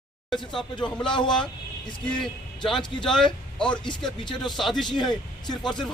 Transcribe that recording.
साहब पे जो हमला हुआ इसकी जांच की जाए और इसके पीछे जो साजिशी है सिर्फ और सिर्फ।